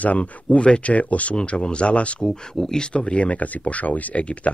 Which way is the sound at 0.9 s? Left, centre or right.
Left.